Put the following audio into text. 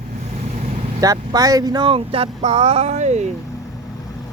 จัดไปพี่น้องจัดไป